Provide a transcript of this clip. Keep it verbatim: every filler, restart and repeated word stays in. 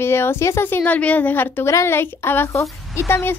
Video. Si es así, no olvides dejar tu gran like abajo y también.